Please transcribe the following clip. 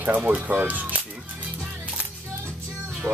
Cowboy cards cheap.